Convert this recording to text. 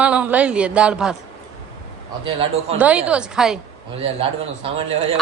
માણસ લઈ લે દાળ ભાત. અત્યારે લાડુ ખાવાનું. દહીં તો જ ખાય. હવે લાડવાનો સામાન લેવા.